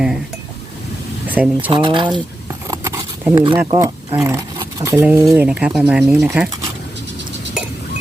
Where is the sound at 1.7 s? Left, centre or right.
Centre.